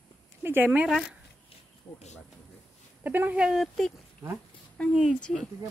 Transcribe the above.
Ini jahe merah. Oh, hebat. Tapi nang saeutik. Hah? Nang hiji.